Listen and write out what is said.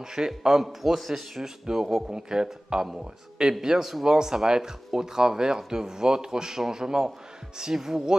Un processus de reconquête amoureuse. Et bien souvent, ça va être au travers de votre changement. Si vous